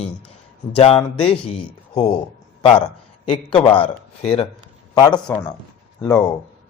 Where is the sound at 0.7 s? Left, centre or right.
Left.